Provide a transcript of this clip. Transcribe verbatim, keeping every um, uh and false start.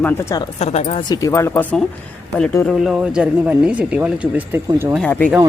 అంతా చర- సరదాగా సిటీ వాళ్ళ కోసం పల్లెటూరులో జరిగినవన్నీ సిటీ వాళ్ళకి చూపిస్తే కొంచెం హ్యాపీగా.